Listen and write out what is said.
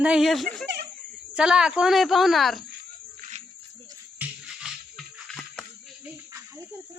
नाही येत. चला, कोण आहे पाहुणार?